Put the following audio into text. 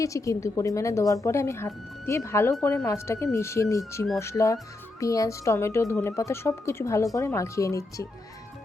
কিন্তু পরিমাণে দেওয়ার পরে আমি হাত দিয়ে ভালো করে মাছটাকে মিশিয়ে নিচ্ছি। মশলা, পেঁয়াজ, টমেটো, ধনেপাতা সব কিছু ভালো করে মাখিয়ে নিচ্ছি।